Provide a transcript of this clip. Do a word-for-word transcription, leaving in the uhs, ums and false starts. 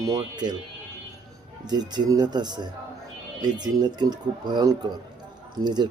মোয়াক্কেল যে জিন্নাত আছে, এই জিন্নাত কিন্তু খুব ভয়ঙ্কর। নিজের।